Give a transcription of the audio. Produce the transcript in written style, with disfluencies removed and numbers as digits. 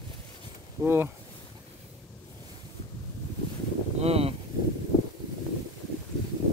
Oh.